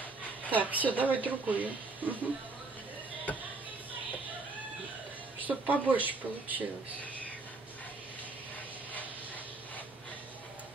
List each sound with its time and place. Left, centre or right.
0.5 s a woman's voice: right
5.4 s speech: right